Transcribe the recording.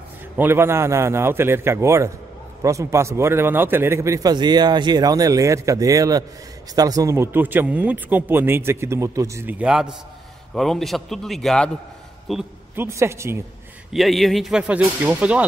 Vamos levar na Autoelétrica agora. Próximo passo agora é levar na Autoelétrica para ele fazer a geral na elétrica dela, instalação do motor. Tinha muitos componentes aqui do motor desligados. Agora vamos deixar tudo ligado, tudo certinho. E aí a gente vai fazer o quê? Vamos fazer uma